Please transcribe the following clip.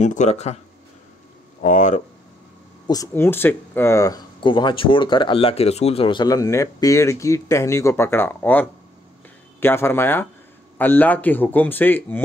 ऊँट को रखा और उस ऊँट से को वहाँ छोड़कर अल्लाह के रसूल सल्लल्लाहु अलैहि वसल्लम ने पेड़ की टहनी को पकड़ा और क्या फरमाया, अल्लाह के हुक्म से।